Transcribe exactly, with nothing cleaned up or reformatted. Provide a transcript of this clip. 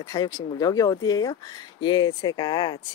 다육식물 여기 어디예요? 예, 제가.